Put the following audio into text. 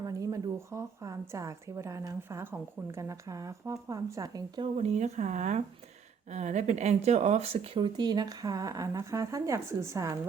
วันนี้มาดูข้อความจากเทวดานางฟ้าของคุณกันนะคะ ข้อความจาก Angel วันนี้นะคะ ได้เป็น Angel of Security นะคะนะคะ ท่านอยากสื่อสาร